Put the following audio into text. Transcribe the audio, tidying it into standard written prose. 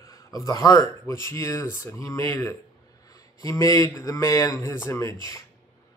Of the heart, which he is, and he made it. He made the man in his image.